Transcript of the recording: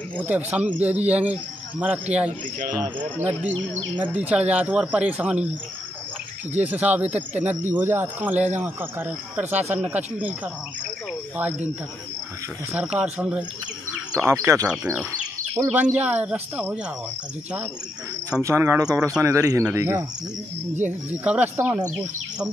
वो तो सब भी हैंगे मरक के आई नदी नदी चढ़ जाए तो और परेशानी है। जैसे साहब इतने नदी हो जाए तो कहाँ ले जाए, क्या करें? प्रशासन ने कुछ भी नहीं करा आज दिन तक। अच्छा। सरकार सुन रही। तो आप क्या चाहते हैं अब? पुल बन जाए, रास्ता हो जाए और का जो चाहते। शमशान घाट और कब्रिस्तान इधर ही है नदी के? हाँ, जी कब्रिस्तान है वो।